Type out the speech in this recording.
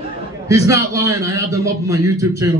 He's not lying. I have them up on my YouTube channel.